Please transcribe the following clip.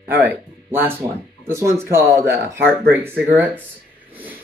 All right, last one. This one's called Heartbreak Cigarettes.